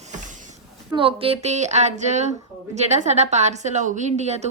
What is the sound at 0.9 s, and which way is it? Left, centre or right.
Speech, centre.